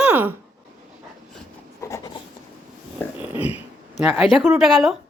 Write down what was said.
হ্যাঁ, এই ঢাকুর উঠে গেল।